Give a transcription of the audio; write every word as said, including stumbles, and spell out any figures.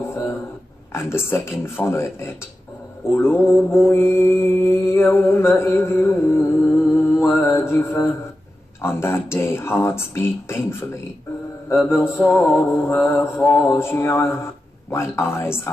And the second followeth it. قلوب يومئذ واجفة. On that day hearts beat painfully, أبصارها خاشعة. While eyes are